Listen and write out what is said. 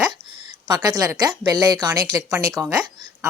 பக்கத்தில் இருக்க பெல் ஐக்கானே கிளிக் பண்ணிக்கோங்க.